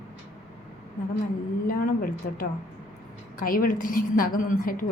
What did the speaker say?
നഖം നല്ലോണം വെളുത്തു കേട്ടോ. കൈ വെളുത്തില്ലെങ്കിൽ നഖം നന്നായിട്ട്.